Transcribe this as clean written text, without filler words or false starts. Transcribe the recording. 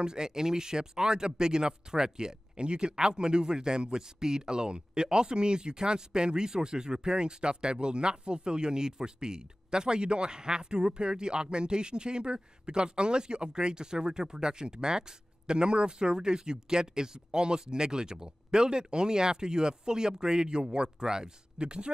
And enemy ships aren't a big enough threat yet, and you can outmaneuver them with speed alone. It also means you can't spend resources repairing stuff that will not fulfill your need for speed. That's why you don't have to repair the augmentation chamber, because unless you upgrade the servitor production to max, the number of servitors you get is almost negligible. Build it only after you have fully upgraded your warp drives. The